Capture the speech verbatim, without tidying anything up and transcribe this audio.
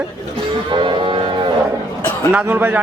নাজমুল ভাই।